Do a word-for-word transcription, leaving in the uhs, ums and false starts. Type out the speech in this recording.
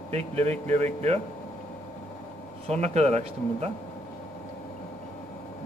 Bekliyor, bekliyor, bekliyor. Sonuna kadar açtım burada.